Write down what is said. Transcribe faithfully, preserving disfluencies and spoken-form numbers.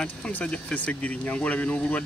Nti omusajja ffe Ssegirinya ng'olabye n'obulwadde.